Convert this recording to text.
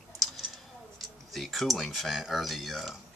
The cooling fan, or the